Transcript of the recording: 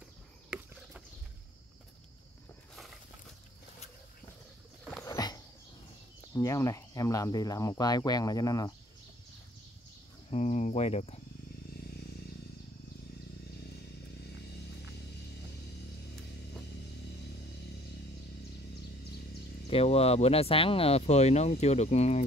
Em dán này, em làm thì làm một tay quen rồi cho nên là quay được. Keo bữa nay sáng phơi nó cũng chưa được.